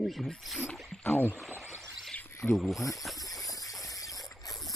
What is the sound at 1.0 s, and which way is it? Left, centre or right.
Speech, left.